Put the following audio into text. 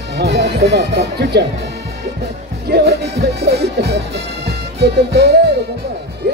Ajá, toma, pachucha. Qué bonito el torito. El torero, papá.